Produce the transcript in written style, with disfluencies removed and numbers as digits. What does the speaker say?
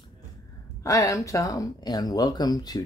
Hi, I'm Tom, and welcome to